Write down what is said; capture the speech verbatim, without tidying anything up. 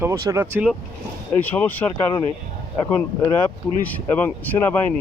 সমস্যাটা ছিল, এই সমস্যার কারণে এখন র্যাব, পুলিশ এবং সেনাবাহিনী।